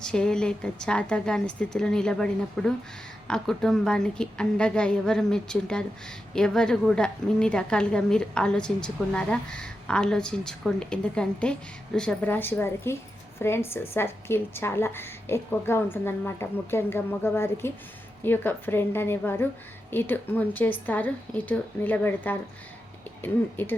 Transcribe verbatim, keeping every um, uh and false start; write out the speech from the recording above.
చేయలేక చాతగాని స్థితిలో నిలబడినప్పుడు ఆ కుటుంబానికి అండగా ఎవరు మెచ్చుంటారు? ఎవరు కూడా ఇన్ని రకాలుగా మీరు ఆలోచించుకున్నారా? ఆలోచించుకోండి. ఎందుకంటే వృషభ రాశి వారికి ఫ్రెండ్స్ సర్కిల్ చాలా ఎక్కువగా ఉంటుందన్నమాట. ముఖ్యంగా మగవారికి ఈ యొక్క ఫ్రెండ్ అనేవారు ఇటు ముంచేస్తారు, ఇటు నిలబెడతారు, ఇటు.